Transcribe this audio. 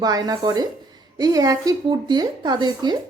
বায়না করে, এই একই পুর দিয়ে তাদেরকে।